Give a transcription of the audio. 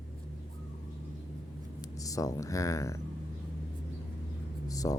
25 2